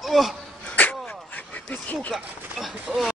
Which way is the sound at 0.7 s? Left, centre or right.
Left.